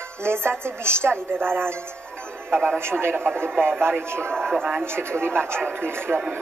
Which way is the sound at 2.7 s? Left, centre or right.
Right.